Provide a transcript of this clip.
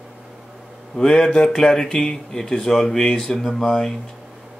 Where the clarity? It is always in the mind.